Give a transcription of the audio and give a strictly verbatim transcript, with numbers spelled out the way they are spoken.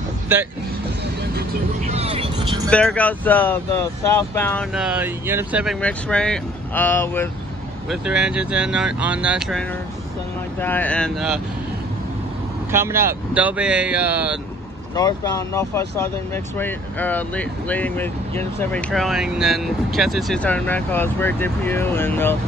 There, there goes the, the southbound uh, Union Pacific mixed freight uh, with with their engines in on, on that train or something like that. And uh, coming up, there'll be a uh, northbound Norfolk Southern mixed freight uh, le leading with Union Pacific trailing, and Kansas City Southern Medical is where D P U, and uh,